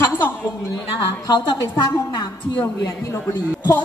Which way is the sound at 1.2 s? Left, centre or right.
Left.